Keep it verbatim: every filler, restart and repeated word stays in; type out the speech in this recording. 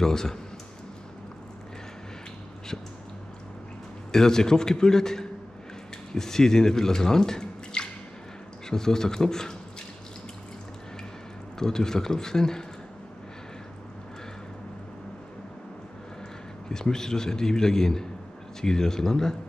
Raus. Jetzt hat sich der Knopf gebildet. Jetzt ziehe ich den ein bisschen auseinander. Schaut, da ist der Knopf. Da dürfte der Knopf sein. Jetzt müsste das endlich wieder gehen. Jetzt ziehe ich den auseinander.